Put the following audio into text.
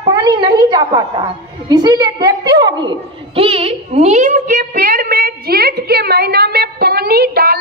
पानी नहीं जा पाता है। इसीलिए देखती होगी कि नीम के पेड़ में जेठ के महीना में पानी डाल।